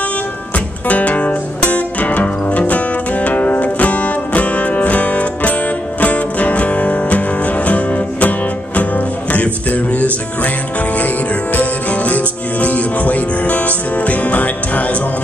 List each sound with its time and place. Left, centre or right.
0.8 s music: left
11.5 s music: left